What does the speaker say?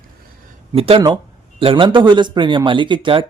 मित्रांनो, लग्नांत होईलच प्रेम या मालिकेच्या.